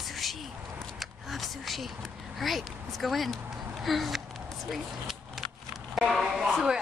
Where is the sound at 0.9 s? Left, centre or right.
Centre.